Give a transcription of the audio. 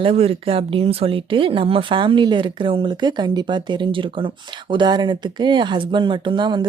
இருக்குது அப்படின்னு சொல்லிட்டு நம்ம ஃபேமிலியில் இருக்கிறவங்களுக்கு கண்டிப்பாக தெரிஞ்சிருக்கணும். உதாரணத்துக்கு ஹஸ்பண்ட் மட்டும்தான் வந்து.